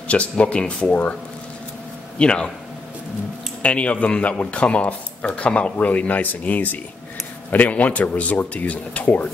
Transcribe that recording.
Just looking for, you know, any of them that would come off or come out really nice and easy. I didn't want to resort to using a torch.